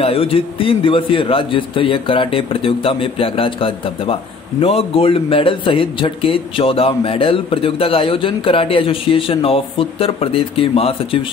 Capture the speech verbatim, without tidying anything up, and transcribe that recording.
आयोजित तीन दिवसीय राज्य स्तरीय कराटे प्रतियोगिता में प्रयागराज का दबदबा, नौ गोल्ड मेडल सहित झटके चौदह मेडल। प्रतियोगिता का आयोजन karate association of Uttar Pradesh के महासचिव।